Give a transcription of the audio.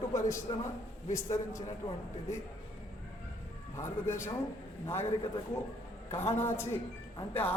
పరిశ్రమ విస్తరించినటువంటిది. భారతదేశం నాగరికతకు కాణాచి అంటే.